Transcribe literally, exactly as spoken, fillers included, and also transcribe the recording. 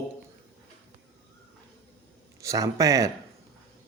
สามแปด